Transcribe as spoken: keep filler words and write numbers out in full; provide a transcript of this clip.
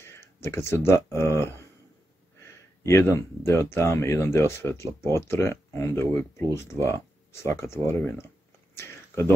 Da kad se da, uh, jedan deo tame, jedan deo svetla potre, onda je uvek plus dva svaka tvorevina. Kad